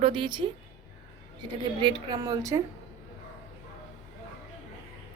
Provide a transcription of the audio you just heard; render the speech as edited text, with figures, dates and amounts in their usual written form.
দিয়েছি, যেটাকে ব্রেড ক্রাম বলছে।